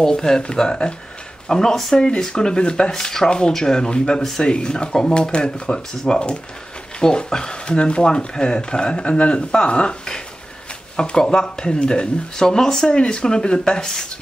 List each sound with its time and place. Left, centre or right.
0.0 s speech: centre